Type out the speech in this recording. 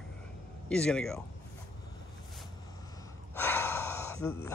He's gonna go.